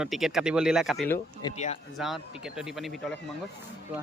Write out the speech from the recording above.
Ticket কাটিবলৈ দিলে, কাটিলোঁ। এতিয়া যাওঁ, টিকেটটো দি পানি ভিতৰলৈ সোমাওঁগৈ। তো।